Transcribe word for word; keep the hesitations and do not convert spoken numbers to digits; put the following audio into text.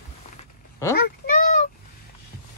Huh? Uh, no.